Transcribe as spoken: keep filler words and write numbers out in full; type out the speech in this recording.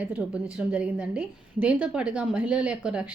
అయితే రూపొందించడం జరిగిందండి. దీంతో పాటుగా మహిళల యొక్క రక్షణ.